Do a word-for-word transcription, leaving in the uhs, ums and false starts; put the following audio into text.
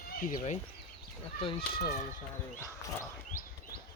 কি রে ভাই, এত নিঃস্ব মানুষ আরে।